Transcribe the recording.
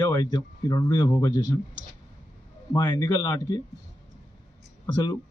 వైద్యం, ఈ రెండు మీద ఫోకస్ చేసాం. మా ఎన్నికల నాటికి అసలు.